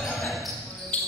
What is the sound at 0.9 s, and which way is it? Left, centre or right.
Cricket, left.